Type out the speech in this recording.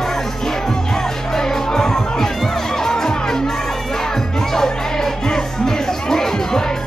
Get stay up on my business. Talking out loud, get your ass dismissed quick. Like.